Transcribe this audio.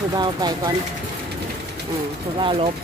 ผู้บ่าวไปก่อน ผู้บ่าวหลบ